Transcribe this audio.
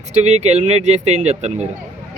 Next week eliminate చేస్తే ఏం చేస్తారు మీరు?